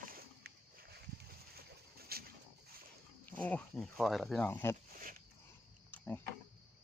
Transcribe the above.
โอ้นี่คอยละพี่น้องเฮ็ด นี่